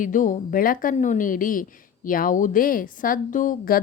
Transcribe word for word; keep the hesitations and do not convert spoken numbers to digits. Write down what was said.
ಇದು ಬೆಳಕನ್ನು ನೀಡಿ ಯಾವುದೇ ಸದ್ದು.